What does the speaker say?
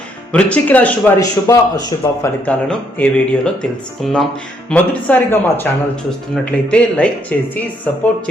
వృశ్చిక రాశి వారి శుభ అశుభ ఫలితాలను ఈ వీడియోలో తెలుసుకుందాం. మొదటిసారిగా మా ఛానల్ చూస్తున్నట్లయితే లైక్ చేసి సపోర్ట్.